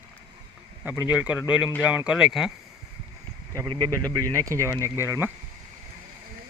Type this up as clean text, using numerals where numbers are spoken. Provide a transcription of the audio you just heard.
આપણે જોઈ કરો, ડોલીમાં દ્રાવણ કરી રાખ્યા તે આપણે બે બે ડબલી નાખી જવાની એક બેરલમાં.